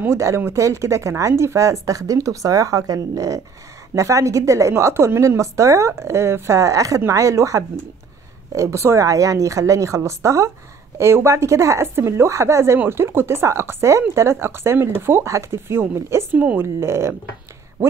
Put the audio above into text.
عمود ألوميتال كده كان عندي فاستخدمته، بصراحة كان نفعني جدا لأنه أطول من المسطرة، فأخد معايا اللوحة بسرعة يعني خلاني خلصتها. وبعد كده هقسم اللوحة بقى زي ما قلت لكم 9 أقسام، 3 أقسام اللي فوق هكتب فيهم الاسم.